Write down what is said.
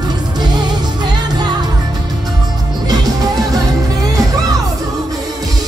Bist nicht mehr da, nicht mehr bei mir. Come on!